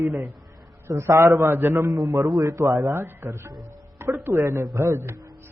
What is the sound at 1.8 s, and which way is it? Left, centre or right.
Speech, right.